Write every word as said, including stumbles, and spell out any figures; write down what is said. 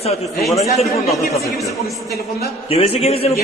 Atıyorsun? Bana niye telefonda Sen niye geveze geveze konuştun telefonda? Geveze geveze mi?